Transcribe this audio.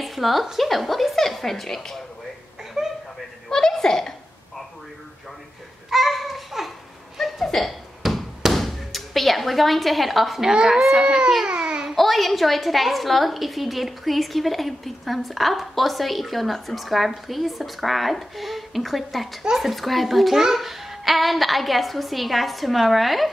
Vlog. Yeah, what is it, Frederick? What is it? Operator Johnny Tipton. What is it? But yeah, we're going to head off now, guys. So I hope you all enjoyed today's vlog. If you did, please give it a big thumbs up. Also, if you're not subscribed, please subscribe and click that subscribe button. And I guess we'll see you guys tomorrow.